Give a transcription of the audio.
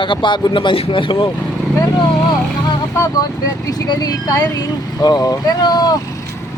Nakakapagod naman yung ano mo. Pero oo, nakakapagod, physically tiring. Oo. Pero.